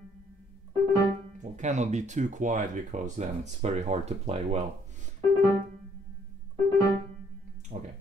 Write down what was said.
Well, cannot be too quiet because then it's very hard to play well. Okay.